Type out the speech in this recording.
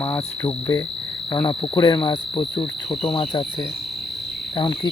মাছ ঢুকবে, কেননা পুকুরের মাছ প্রচুর ছোট মাছ আছে। এখন কি।